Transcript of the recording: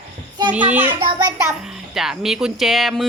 มี จะมีกุญแจม